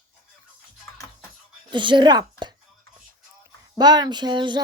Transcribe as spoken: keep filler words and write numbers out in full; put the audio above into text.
To jest rap. Bałem się, że